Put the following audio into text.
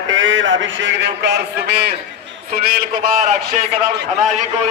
Patel, Abhishek Devkar, Sumesh, Sunil Kumar, Akshay Kadam, Dhanaji Koli.